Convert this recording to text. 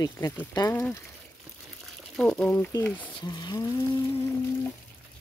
Week na kita uumpisahan.